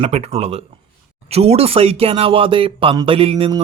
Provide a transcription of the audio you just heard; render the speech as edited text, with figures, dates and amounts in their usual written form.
മരണപ്പെട്ടിട്ടുള്ളത്. ചൂട് സഹിക്കാനാവാതെ പന്തലിൽ നിന്ന്.